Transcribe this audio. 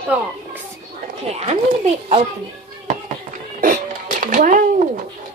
Box. Okay, I'm going to be opening. Whoa!